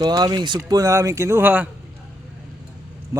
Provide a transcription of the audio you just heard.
Ito ang aming sugpo na aming kinuha.